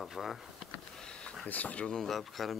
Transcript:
Lavar. Esse frio não dá pro cara.